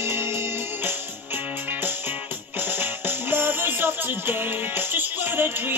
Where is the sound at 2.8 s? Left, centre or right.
Right.